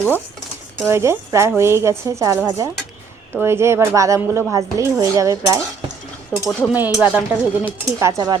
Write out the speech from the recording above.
তো এই যে প্রায় হয়েই গেছে চাল ভাজা। তো এই যে এবার বাদামগুলো ভাজলেই হয়ে যাবে প্রায়। তো প্রথমে এই বাদামটা ভেজে নিচ্ছি, কাঁচা বাদাম।